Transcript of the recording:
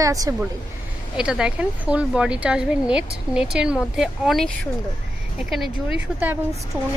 আছে বলে। এটা দেখেন ফুল বডিটা আসবে নেটের মধ্যে, অনেক সুন্দর। এখানে জরি সুতা এবং স্টোনের।